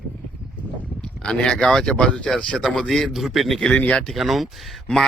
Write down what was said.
आणि या गावाच्या बाजूच्या शेतामध्ये धूरपेरणी केली आणि या ठिकाणाहून.